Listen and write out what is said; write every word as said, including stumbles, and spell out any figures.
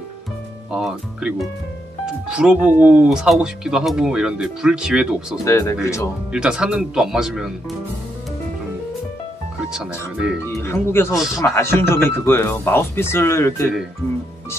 아, 그리고 좀 불어보고 사오고 싶기도 하고 이런데 불 기회도 없어서. 네네, 그렇죠. 일단 샀는데 또 안 맞으면 좀 그렇잖아요. 네. 이 한국에서 참 아쉬운 점이 그거예요. 마우스피스를 이렇게 네. 좀.